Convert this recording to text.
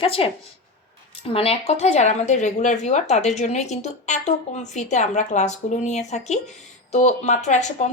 আছে? মানে এক কথায় যারা আমাদের রেগুলার ভিউয়ার তাদের জন্যই কিন্তু এত কম ফিতে আমরা ক্লাসগুলো নিয়ে থাকি। তো মাত্র 150।